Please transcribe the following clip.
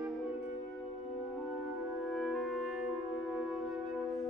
(no speech)